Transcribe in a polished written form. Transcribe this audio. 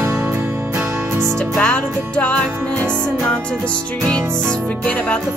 Step out of the darkness and onto the streets. Forget about the